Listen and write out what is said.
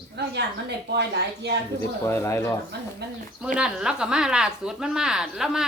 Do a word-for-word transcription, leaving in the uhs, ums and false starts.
เราย่านมันได้ปล่อยหลายเที่ย สิได้ปล่อยหลายรอบ มันมัน มื้อนั้นเราก็มาล่าสุดมันมาเรามา